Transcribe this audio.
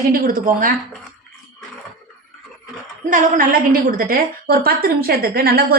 கிண்டி கொடுத்துக்கோங்க. இந்த அளவுக்கு நல்லா கிண்டி கொடுத்துட்டு ஒரு 10 நிமிஷத்துக்கு நல்லா.